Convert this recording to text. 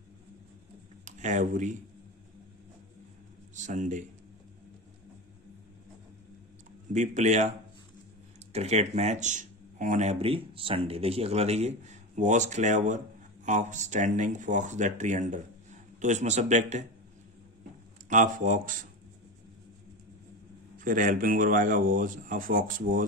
every Sunday. We play a cricket match on every Sunday. देखिए अगला देखिए, was clever of standing fox the tree under. तो इसमें subject है आ fox, फिर helping verb आएगा was, a fox was.